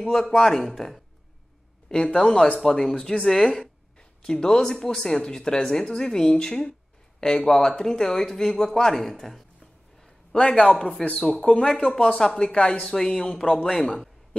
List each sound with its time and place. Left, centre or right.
0.1 s speech: centre
2.1 s speech: left
2.6 s speech: centre
4.2 s speech: centre
10.3 s speech: left